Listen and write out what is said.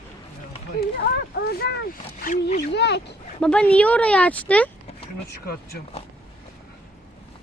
Şimdi oradan yiyecek. Baba niye orayı açtın? Şunu çıkartacağım.